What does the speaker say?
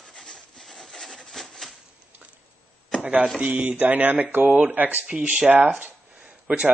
I got the Dynamic Gold XP shaft, which I